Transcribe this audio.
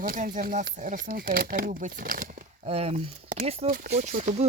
Гортензія в нас рослинка, яка любить кислу почву, то буду.